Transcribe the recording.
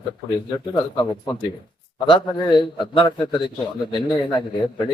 ಕಟ್ಕೊಡಿ ಅಂತ ಹೇಳ್ತಾರೆ. ಅದಕ್ಕೆ ನಾವು ಒಪ್ಕೊಂತೀವಿ. ಅದಾದ್ಮೇಲೆ 14ನೇ ತಾರೀಕು ಅಂದ್ರೆ ನಿನ್ನೆ ಏನಾಗಿದೆ, ಬೆಳಿಗ್ಗೆ.